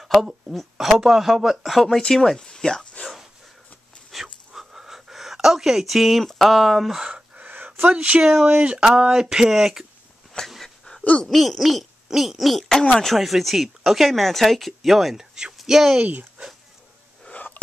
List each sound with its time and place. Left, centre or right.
0.0 s a sound: centre
0.6 s speech: centre
1.9 s speech: centre
4.1 s dog: centre
4.5 s a sound: centre
6.2 s speech: centre
7.3 s a sound: right
7.9 s speech: right
8.3 s speech: centre
8.8 s speech: right
10.6 s a sound: centre
11.2 s speech: centre